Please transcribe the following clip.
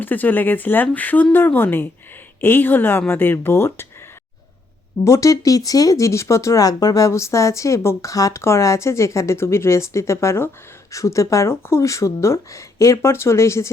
ঘুরতে চলে গেছিলাম সুন্দরবনে। এই হলো আমাদের বোট। বোটের নিচে জিনিসপত্র রাখবার ব্যবস্থা আছে এবং খাট করা আছে, যেখানে তুমি রেস্ট নিতে পারো, শুতে পারো। খুবই সুন্দর। এরপর চলে এসেছি।